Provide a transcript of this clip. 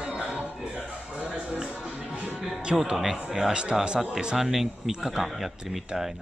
京都ね、明日、明後日3連3日間やってるみたい。